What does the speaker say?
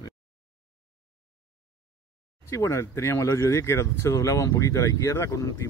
Sí, bueno, teníamos el hoyo 10 que se doblaba un poquito a la izquierda con un